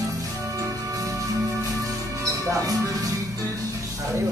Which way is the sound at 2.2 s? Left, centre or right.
Right.